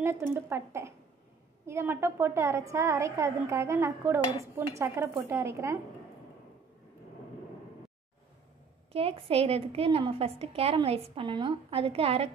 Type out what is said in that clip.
சின்ன துண்டு பட்டை. இதை மட்டும் போட்டு அரைச்சா அரைக்காதுக்காக நான் கூட ஒரு ஸ்பூன் சர்க்கரை போட்டு அரைக்கிறேன். கேக் செய்கிறதுக்கு நம்ம ஃபஸ்ட்டு கேரமலைஸ் பண்ணணும். அதுக்கு அரை